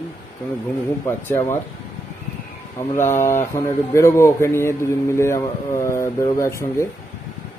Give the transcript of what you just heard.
কেন ঘুম ঘুম পাচ্ছে আমার। আমরা এখন একটু বেরোবো, ওকে নিয়ে দুজন মিলে বেরোবো একসঙ্গে।